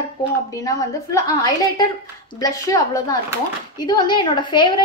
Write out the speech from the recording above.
இருக்கும் அப்படின்னா வந்து ஃபுல்லாக ஹைலைட்டர், ப்ளஷ்ஷு அவ்வளோதான் இருக்கும். இது வந்து என்னோட ஃபேவரட்.